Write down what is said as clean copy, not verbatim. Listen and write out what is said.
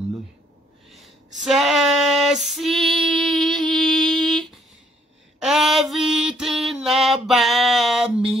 Lóye. Sẹ́ẹ̀sì everything about me.